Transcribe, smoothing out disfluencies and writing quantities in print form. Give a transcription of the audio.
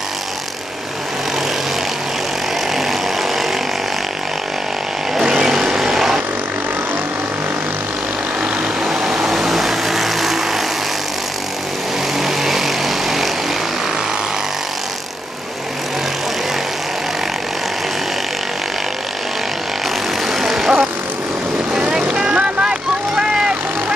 Come on, Mike, pull away, pull away.